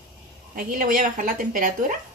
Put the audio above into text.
Aquí le voy a bajar la temperatura.